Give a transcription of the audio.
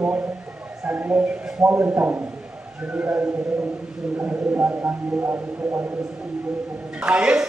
Satellite smaller towns, Geneva is better competition, Hyderabad, Bangalore, are metropolitan cities. Highest.